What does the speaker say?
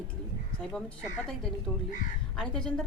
घेतली, साईबाबांची शपथही त्यांनी तोडली आणि त्याच्यानंतर.